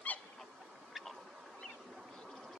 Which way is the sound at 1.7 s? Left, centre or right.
Centre.